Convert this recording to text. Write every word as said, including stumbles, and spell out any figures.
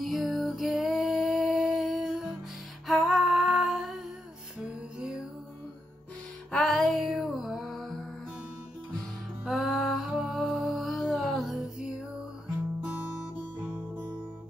You give half of you, I want all, all of you.